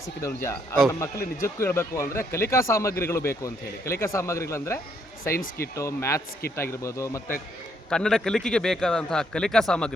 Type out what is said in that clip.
ಸಿಕ್ಕಿದ ನಿಜ. ನಮ್ಮ ಮಕ್ಕಳಿಗೆ ನಿಜಕ್ಕೂ ಹೇಳ್ಬೇಕು ಅಂದರೆ ಕಲಿಕಾ ಸಾಮಗ್ರಿಗಳು ಬೇಕು ಅಂತ ಹೇಳಿ. ಕಲಿಕಾ ಸಾಮಗ್ರಿಗಳಂದರೆ ಸೈನ್ಸ್ ಕಿಟ್ಟು, ಮ್ಯಾಥ್ಸ್ ಕಿಟ್ ಆಗಿರ್ಬೋದು, ಮತ್ತು ಕನ್ನಡ ಕಲಿಕೆಗೆ ಬೇಕಾದಂತಹ ಕಲಿಕಾ ಸಾಮಗ್ರಿ.